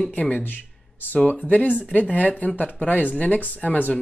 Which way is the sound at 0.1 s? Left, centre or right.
Left.